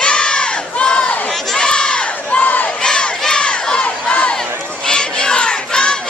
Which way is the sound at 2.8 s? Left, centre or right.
Centre.